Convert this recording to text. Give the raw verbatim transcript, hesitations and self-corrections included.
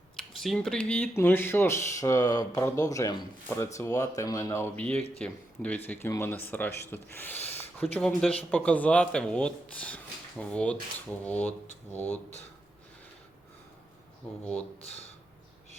Всім привіт! Ну що ж, е, продовжуємо працювати ми на об'єкті. Дивіться, який в мене срач тут. Хочу вам дещо показати. Вот, вот, вот, вот, вот.